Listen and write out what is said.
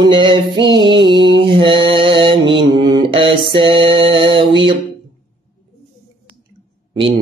فيها من أساور.